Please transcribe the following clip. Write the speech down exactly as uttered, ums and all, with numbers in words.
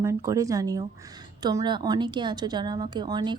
Comment করে জানিও। তোমরা অনেকে আছো যারা আমাকে অনেক।